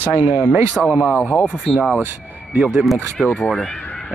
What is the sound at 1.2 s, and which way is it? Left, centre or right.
Speech, left.